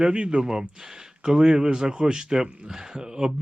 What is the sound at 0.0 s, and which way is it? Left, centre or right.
Speech, right.